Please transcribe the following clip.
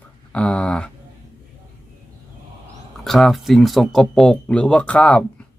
คราบสิ่งสกปรกหรือว่าคราบ